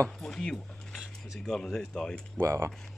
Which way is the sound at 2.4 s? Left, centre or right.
Right.